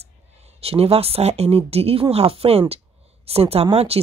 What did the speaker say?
She never signed any deal. Even her friend, Santa Manchi,